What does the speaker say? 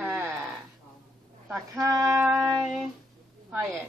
打开，花园。